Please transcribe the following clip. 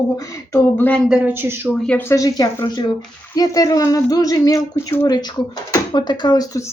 Того блендера чи що. Я все життя прожила. Я терла на дуже мілку тьорочку. Отака ось тут.